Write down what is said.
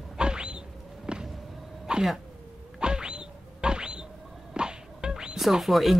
Yeah. So for